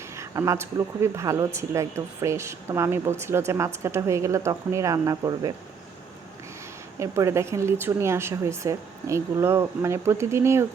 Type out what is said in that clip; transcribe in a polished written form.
আর মাছগুলো খুবই ভালো ছিল, একদম ফ্রেশ। তো মামি বলছিল যে মাছ কাটা হয়ে গেলে তখনই রান্না করবে। এরপরে দেখেন লিচু নিয়ে আসা হয়েছে। এইগুলো মানে প্রতিদিনই।